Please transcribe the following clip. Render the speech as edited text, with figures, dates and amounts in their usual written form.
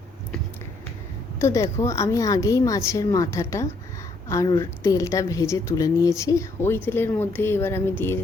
তো দেখো, আমি আগেই মাছের মাথাটা আর তেলটা ভেজে তুলে নিয়েছি। ওই তেলের মধ্যে এবার আমি দিয়ে